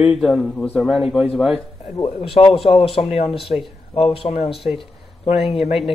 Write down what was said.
And was there many boys about? It was always somebody on the street. Always somebody on the street. The only thing you mightn't.